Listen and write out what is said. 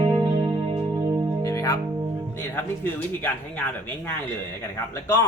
เห็นไหมครับ นี่นะครับนี่คือวิธีการใช้งานแบบง่ายๆเลยแล้วกันครับ แล้วก็